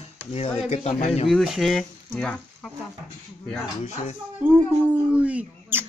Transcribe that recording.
Mira, de qué tamaño. El biche, mira. Mira. Buches. Uy.